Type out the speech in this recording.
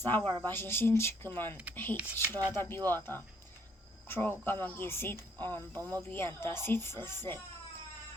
Sour 맛이 신, 시큼한. Hate 싫어하다, 미워하다. Crow 까마귀. Sit on 뭐뭐 위에 앉다. Sit, sat, sat.